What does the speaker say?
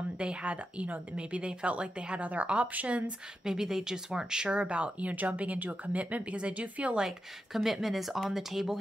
They had, you know, maybe they felt like they had other options. Maybe they just weren't sure about, you know, jumping into a commitment, because I do feel like commitment is on the table.